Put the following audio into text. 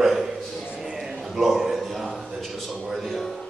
Praise, the glory, and the honor that you're so worthy of.